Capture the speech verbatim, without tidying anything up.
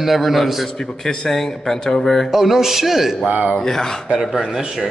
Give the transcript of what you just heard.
Never noticed. Look, there's people kissing, bent over. Oh, no shit. Wow. Yeah. Better burn this shirt.